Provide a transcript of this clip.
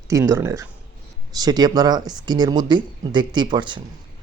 তিন ধরনের, সেটি আপনারা স্ক্রিনের মধ্যে দেখতেই পারছেন।